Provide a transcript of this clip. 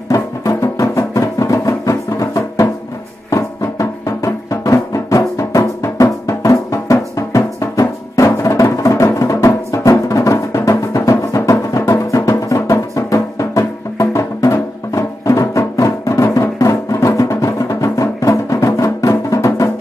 (no speech)